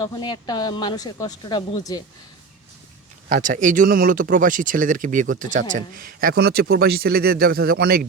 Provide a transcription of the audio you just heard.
তখনই একটা মানুষের কষ্টটা বোঝে। আচ্ছা, এই জন্য মূলত প্রবাসী ছেলেদেরকে বিয়ে করতে চাচ্ছেন। এখন হচ্ছে প্রবাসী ছেলেদের দেখা যাচ্ছে অনেক।